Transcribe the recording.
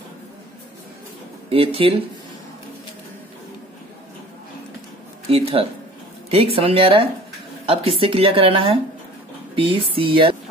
Ethyl ether. ठीक, समझ में आ रहा है। अब किससे क्रिया कराना है, PCl।